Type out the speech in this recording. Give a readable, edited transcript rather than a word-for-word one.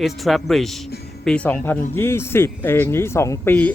Established ปี 2020 เองนี้ 2 ปี